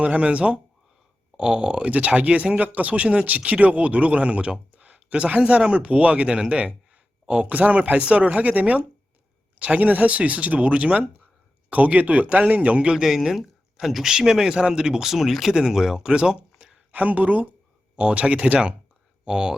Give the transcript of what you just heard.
하면서 이제 자기의 생각과 소신을 지키려고 노력을 하는 거죠. 그래서 한 사람을 보호하게 되는데 그 사람을 발설을 하게 되면 자기는 살 수 있을지도 모르지만 거기에 또 딸린 연결되어 있는 한 60여 명의 사람들이 목숨을 잃게 되는 거예요. 그래서 함부로 자기 대장,